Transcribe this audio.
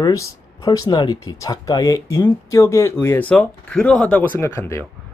Personality, 작가의 인격에 의해서 그러하다고 생각한대요.